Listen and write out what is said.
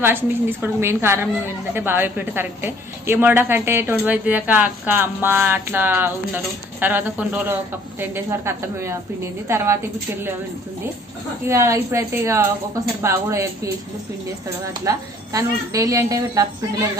Washing machine తీసుకోవడానికి main కారణం ఏంటంటే బాగా చెప్పినట్టు కరెక్టే. ఈ మొరడాకంటే 25 దాకా అక్క అమ్మ అట్లా ఉన్నారు. తర్వాత కొన్ని రోజులు ఒక 10 డేస్ వరకు అత్త పిండింది. తర్వాత ఇప్పుడు చెల్లి పిండుతుంది. ఇక ఇప్పుడైతే ఇక ఒక్కొక్కసారి బాగా కూడా హెల్ప్ చేసిండు, పిండేస్తాడు అట్లా. కానీ డైలీ అంటే ఇట్లా పిండలేదు.